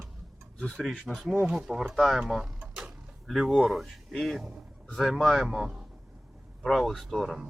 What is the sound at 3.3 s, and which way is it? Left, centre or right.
A man's voice, centre.